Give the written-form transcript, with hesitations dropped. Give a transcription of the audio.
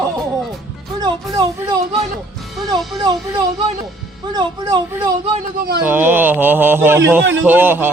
પડ્યો, પડ્યો, પડ્યો, જોઈ લો, પડ્યો, પડ્યો, પડ્યો, જોઈ લો, પડ્યો, પડ્યો, પડ્યો, જોઈ લો. ઓહો હો હો હો.